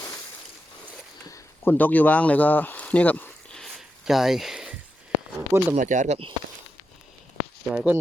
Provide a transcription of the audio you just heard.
ฝนตกอยู่บ้างแล้วก็นี่ครับ ใช้ฝนธรรมชาติครับ ใช้ฝน